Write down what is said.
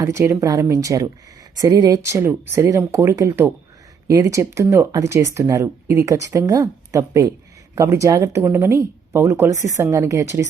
అది చేయడం ప్రారంభించారు. శరీరేచ్ఛలు, శరీరం కోరికలతో ఏది చెప్తుందో అది చేస్తున్నారు. ఇది ఖచ్చితంగా తప్పే. కాబట్టి జాగ్రత్తగా ఉండమని పౌలు కొలస్సీ సంఘానికి హెచ్చరిస్తున్నారు.